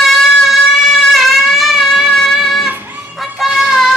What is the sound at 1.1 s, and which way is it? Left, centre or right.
Shofar, centre.